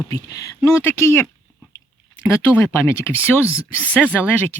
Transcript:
Купить. Ну, такі готові пам'ятники. Все залежить.